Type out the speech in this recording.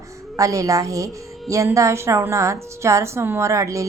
आलेला आहे. यंदा श्रावणात 4 सोमवार अडलेले.